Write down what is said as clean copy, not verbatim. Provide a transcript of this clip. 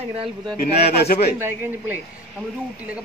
പിന്നെ ഏകദേശം ഉണ്ടായി കഴിഞ്ഞപ്പോഴേ നമ്മൾ ഊട്ടിയിലൊക്കെ.